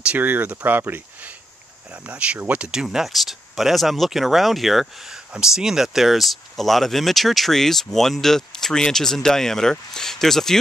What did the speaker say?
Interior of the property, and I'm not sure what to do next. But as I'm looking around here, I'm seeing that there's a lot of immature trees, 1 to 3 inches in diameter. There's a few